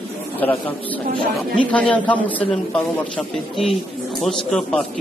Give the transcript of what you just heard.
դրական ցուցանիշ։ Մի քանի անգամ լսել եմ պարոն վարչապետի խոսքը պարտքի։